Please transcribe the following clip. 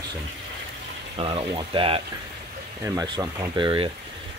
And I don't want that in my sump pump area.